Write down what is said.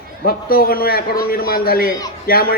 भक्त अनुयाकडून निर्माण झाले. त्यामुळे.